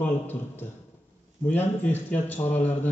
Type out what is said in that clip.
Olib turibdi. Bu ham ehtiyot choralaridan.